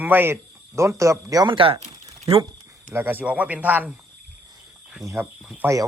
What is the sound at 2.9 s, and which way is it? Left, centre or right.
Speech, right.